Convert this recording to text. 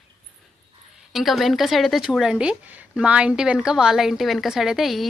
ఇంకా వెనక సైడ్ అయితే చూడండి, మా ఇంటి వెనుక వాళ్ళ ఇంటి వెనుక సైడ్ అయితే ఈ